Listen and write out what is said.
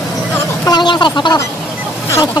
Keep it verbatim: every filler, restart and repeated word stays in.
Hola, buen día, buenas tardes.